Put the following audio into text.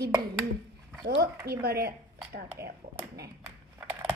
I bilen. Så vi bare starter å åpne.